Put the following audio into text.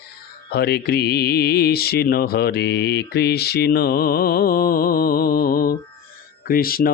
Hare Krishna Hare Krishna Krishna.